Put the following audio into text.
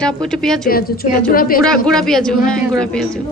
আপু এটা পেঁয়াজু, গুঁড়া পেঁয়াজু, হ্যাঁ গুঁড়া পেঁয়াজু।